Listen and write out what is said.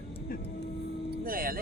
เหนื่อยอะ